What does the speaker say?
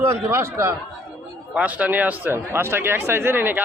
পাঁচটা। পাঁচটা নিয়ে আসছেন। পাঁচটা কি এক সাইজেরই নাকি?